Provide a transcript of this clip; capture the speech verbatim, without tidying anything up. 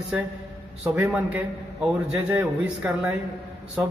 से सभी मन के और जे जे विश कर लाई सब।